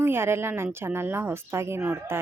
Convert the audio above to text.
ಯಾರೆಲ್ಲ ನನ್ನ ಚಾನಲ್ನ ಹೊಸದಾಗಿ ನೋಡ್ತಾ